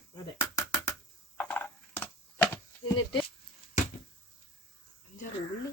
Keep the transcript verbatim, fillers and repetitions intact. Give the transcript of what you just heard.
അതെ. എന്നിട്ട് അഞ്ചാറ് ഉള്ളി.